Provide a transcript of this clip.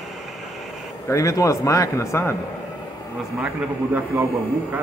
O cara inventou umas máquinas, sabe? Umas máquinas pra poder afilar o bambu, cara.